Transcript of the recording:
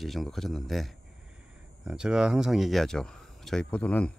이 정도 커졌는데, 제가 항상 얘기하죠. 저희 포도는.